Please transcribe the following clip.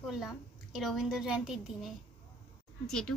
করলাম এই রবীন্দ্র জয়ন্তীর দিনে। যেটুকু।